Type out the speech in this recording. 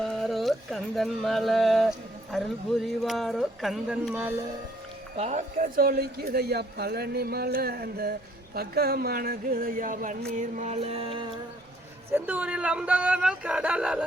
வாரோ கந்தன் மலை, அருள் புரிவாரோ கந்தன் மலை. பார்க்க சொல்லிக்குதையா பழனி மலை, அந்த பக்கமானக்குதையா வன்னீர் மலை. செந்தூரில் அமுதனால் கடல்.